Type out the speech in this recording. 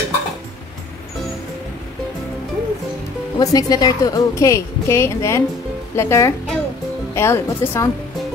What's next letter to O? K. K, and then letter L. L. What's the sound?